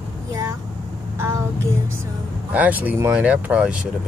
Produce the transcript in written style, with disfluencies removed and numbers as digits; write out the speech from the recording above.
Yeah, I'll give some. Actually, mine, that probably should have been.